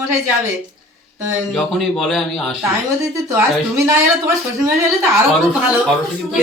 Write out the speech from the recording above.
মশাই যাবে। তো যখনই বলে আমি আসি। তাই বলতে তো আজ তুমি না এলে তোমার শ্বশুর মশাই এলে তো আরো খুব ভালো। সরস্বতী।